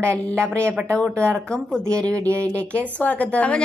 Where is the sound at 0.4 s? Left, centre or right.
Right.